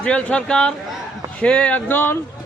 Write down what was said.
Jail সরকার সে একজন।